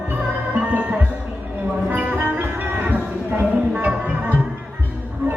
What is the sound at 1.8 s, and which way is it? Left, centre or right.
Music, right.